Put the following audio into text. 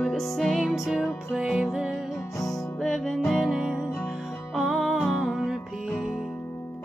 The same two playlists, living in it on repeat.